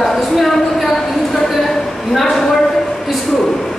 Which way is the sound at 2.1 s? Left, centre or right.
Centre.